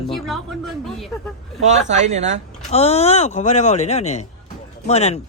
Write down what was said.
คลิปแล้วคนเบิ่งดี พอไซเนี่ยนะ เออเขาบ่ได้เว้าเลยแนวนี่เมื่อนั้น